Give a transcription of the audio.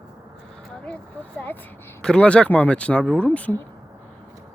Abi çok sert. Kırılacak mı Ahmet Çınar? Bir vurur musun?